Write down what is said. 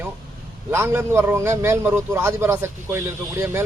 லாங்லேருந்து வர்றவங்க மேல்மருவத்தூர் ஆதிபராசக்தி கோயில் இருக்கக்கூடிய மேல்.